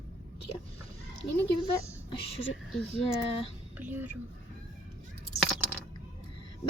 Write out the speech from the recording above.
Yeni gibi ve aşırı iyi. Biliyorum.